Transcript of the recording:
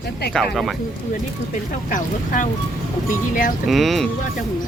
แล้วแตกต่าง เก่ากับใหม่ คือเฟือนี่คือเป็นข้าวเก่าก็ข้าวของปีที่แล้ว อืม คือว่าจะหุง